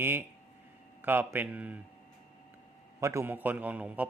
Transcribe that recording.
นี้ ก็เป็น วัตถุมงคลของหลวงพ่อ